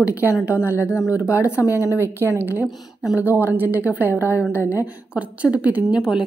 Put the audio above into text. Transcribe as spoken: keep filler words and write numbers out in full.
കുടിക്കുകയാണ് കേട്ടോ നല്ലത്. നമ്മൾ ഒരുപാട് സമയം അങ്ങനെ വെക്കുകയാണെങ്കിൽ നമ്മളിത് ഓറഞ്ചിന്റെയൊക്കെ ഫ്ലേവർ ആയതുകൊണ്ട് തന്നെ കുറച്ചൊരു പിരിഞ്ഞ പോലെ.